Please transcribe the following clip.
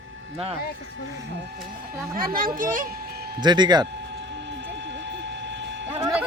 না। নাম কি? জেটি ঘাট।